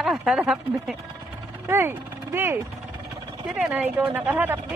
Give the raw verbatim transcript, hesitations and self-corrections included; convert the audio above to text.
Nakaharap, be. Hey, B. Sino na ikaw nakaharap, B?